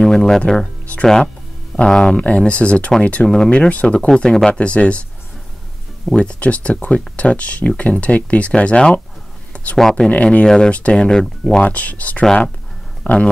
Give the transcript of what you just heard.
Leather strap, and this is a 22 millimeter. So the cool thing about this is, with just a quick touch, you can take these guys out, swap in any other standard watch strap.